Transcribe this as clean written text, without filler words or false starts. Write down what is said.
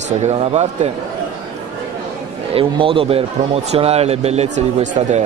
Che da una parte è un modo per promozionare le bellezze di questa terra.